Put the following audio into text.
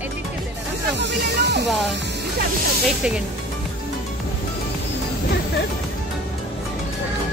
एक सेकेंड।